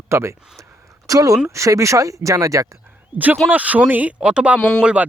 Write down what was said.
হবে। চলুন সে বিষয় জানা যাক। যে কোনো শনি অথবা মঙ্গলবার।